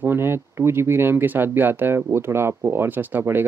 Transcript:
Phone है, 2 GB RAM के साथ भी आता है, वो थोड़ा आपको और सस्ता पड़ेगा।